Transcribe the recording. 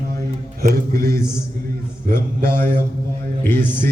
Hercules Vembayam.